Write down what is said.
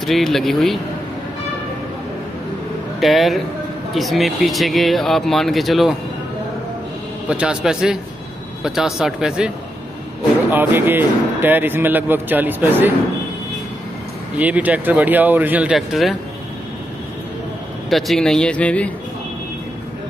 लगी हुई। टायर इसमें पीछे के आप मान के चलो 50 पैसे, 50-60 पैसे, और आगे के टायर इसमें लगभग 40 पैसे। ये भी ट्रैक्टर बढ़िया ओरिजिनल ट्रैक्टर है, टचिंग नहीं है इसमें भी।